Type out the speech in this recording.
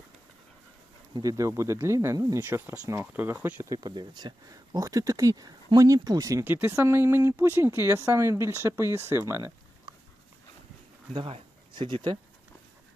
Відео буде длинне, ну нічого страшного, хто захоче, той подивиться. Ох ти такий маніпусінький, ти самий маніпусінький, я самий більше поїси в мене. Давай, сидіте.